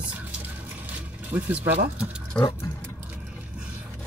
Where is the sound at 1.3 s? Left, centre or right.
Right.